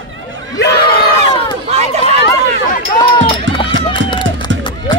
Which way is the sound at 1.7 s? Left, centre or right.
Right.